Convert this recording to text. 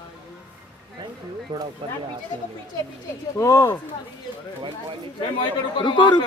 थोड़ा ऊपर लिया, हाथ नहीं लिया। ओ रुको रुको।